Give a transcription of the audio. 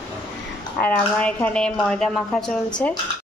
আর আমার এখানে ময়দা মাখা চলছে।